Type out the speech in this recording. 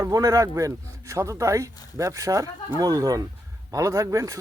মনে রাখবেন, সততাই ব্যবসার মূলধন। ভালো থাকবেন।